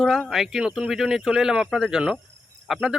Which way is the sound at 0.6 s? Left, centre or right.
Right.